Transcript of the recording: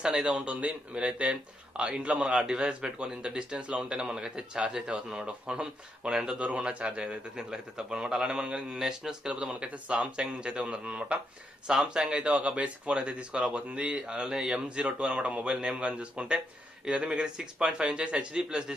అనేది ఉంటుంది. మీరైతే ఇంట్లో మనం ఆ డివైస్ పెట్టుకొని ఇంత డిస్టెన్స్ లో ఉంటేనే మనకైతే ఛార్జ్ అయితే అవుతుంది అనమాట. ఫోన్ మనం ఎంత దూరం ఉన్నా ఛార్జ్ అయితే దీంట్లో అయితే తప్ప అనమాట. అలానే మనం నెక్స్ట్ న్యూస్కి వెళ్ళిపోతే మనకైతే సామ్సంగ్ నుంచి అయితే ఉందన్నమాట. సామ్సంగ్ అయితే ఒక బేసిక్ ఫోన్ అయితే తీసుకురాబోతుంది. అలానే M02 అనమాట మొబైల్ నేమ్ కానీ చూసుకుంటే ఇదైతే మీకు 6.5 inches HD+